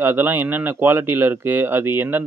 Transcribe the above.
அதெல்லாம் என்னென்ன குவாலிட்டியில் இருக்குது, அது எந்தெந்த